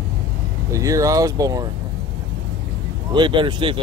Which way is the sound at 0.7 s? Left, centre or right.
Centre.